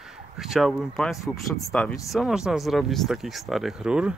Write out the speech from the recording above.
Chciałbym Państwu przedstawić, co można zrobić z takich starych rur.